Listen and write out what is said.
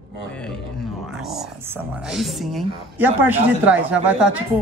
Mano, nossa, mano, aí sim, hein? E a parte de trás já vai tá tipo...